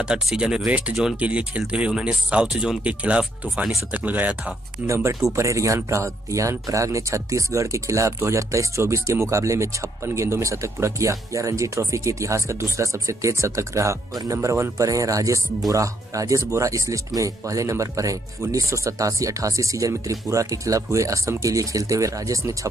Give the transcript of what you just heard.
7-8 season में west zone के लिए खेलते हुए उन्होंने साउथ जोन के खिलाफ तूफानी शतक लगाया था। नंबर 2 पर है रियान पराग। रियान पराग ने छत्तीसगढ़ के खिलाफ 2023-24 के मुकाबले में 56 गेंदों में शतक पूरा किया। यह रणजी ट्रॉफी के इतिहास का दूसरा सबसे तेज शतक रहा। और नंबर 1 पर है राजेश बोरा। राजेश बोरा इस लिस्ट में पहले नंबर पर है। 1987-88 सीजन में त्रिपुरा के खिलाफ हुए असम के लिए खेलते हुए राजेश ने